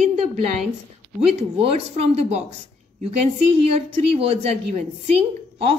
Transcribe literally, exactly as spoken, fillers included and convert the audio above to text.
In the blanks with words from the box. You can see here three words are given. Sing,